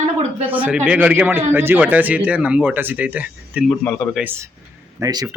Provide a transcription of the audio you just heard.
ಹುಡುಕ್ಬೇಕು. ಸರಿ, ಬೇಗ ಅಡುಗೆ ಮಾಡಿ. ಅಜ್ಜಿಗೆ ಹೊಟ್ಟೆ ಹಸಿತೈತೆ, ನಮಗೂ ಹೊಟ್ಟೆ ಹಸಿತೈತೆ. ತಿಂದ್ಬಿಟ್ಟು ಮಲ್ಕೋಬೇಕು ice. Night shift.